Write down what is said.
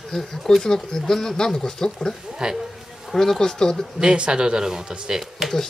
こいつの、何のコストこれ？はい。これのコストで、シャドウドラゴン落として。落とし。